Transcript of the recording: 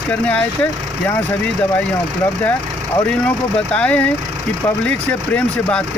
करने आए थे। यहाँ सभी दवाइयाँ उपलब्ध है और इन लोगों को बताए हैं कि पब्लिक से प्रेम से बात।